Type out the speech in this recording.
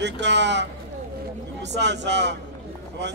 Reka uyu musaza.